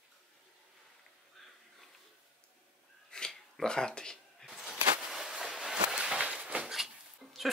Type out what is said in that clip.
Daar gaat hij. Het is weer.